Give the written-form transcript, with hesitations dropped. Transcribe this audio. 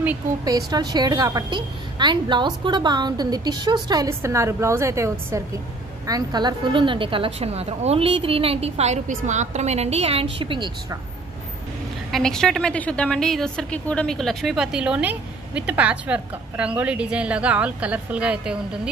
మీకు pastel shade కాబట్టి. And blouse కూడా బాగుంటుంది, టిష్యూ స్టైల్ ఇస్తున్నారు బ్లౌజ్ అయితే వచ్చేసరికి. అండ్ కలర్ఫుల్ ఉందండి కలెక్షన్ మాత్రం. ఓన్లీ 395 రూపీస్ మాత్రమేనండి and shipping extra. And next item అయితే చూద్దామండి. ఇది వచ్చేసరికి కూడా మీకు లక్ష్మీపతిలోనే with patch work rangoli design లాగా ఆల్ కలర్ఫుల్గా అయితే ఉంటుంది.